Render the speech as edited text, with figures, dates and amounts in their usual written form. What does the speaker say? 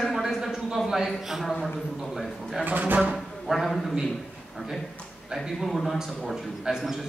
What is the truth of life? I'm not talking about the truth of life, okay? I'm talking about what happened to me, okay? Like, people would not support you as much as